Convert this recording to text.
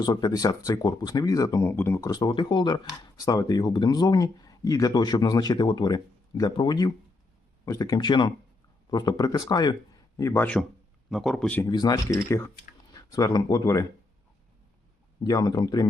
650 в цей корпус не влізе, тому будемо використовувати холдер, ставити його будемо ззовні. І для того, щоб назначити отвори для проводів, ось таким чином просто притискаю і бачу на корпусі відзначки, в яких сверлим отвори діаметром 3.